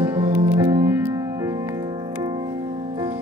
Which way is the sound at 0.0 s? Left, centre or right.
Centre.